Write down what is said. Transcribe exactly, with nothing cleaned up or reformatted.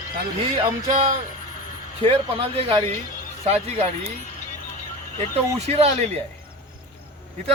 ही आमच्या खेर पन्हाळजे गाडी, सहाची गाडी एक तर उशिरा आलेली आहे. इथे.